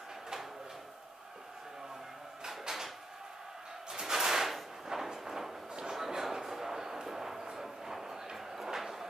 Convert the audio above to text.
Sì, no, no, sì.